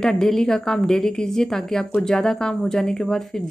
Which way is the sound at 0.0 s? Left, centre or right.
Centre.